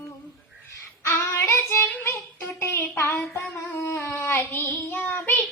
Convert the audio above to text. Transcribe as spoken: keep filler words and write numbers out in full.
ఆడ జన్మెత్తుటే పాపమా, అది ఆ బిడ్డ.